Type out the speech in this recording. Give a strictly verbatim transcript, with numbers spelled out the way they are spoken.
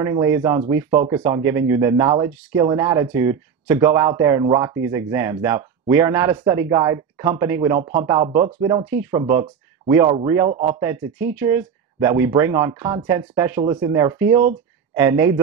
Learning Liaisons, we focus on giving you the knowledge, skill, and attitude to go out there and rock these exams. Now, we are not a study guide company. We don't pump out books. We don't teach from books. We are real, authentic teachers that we bring on content specialists in their field, and they